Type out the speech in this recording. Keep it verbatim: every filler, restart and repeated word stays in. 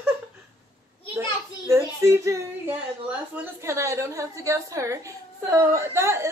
You got C J. That's C J, yeah, and the last one is Kenna. I don't have to guess her. So that is.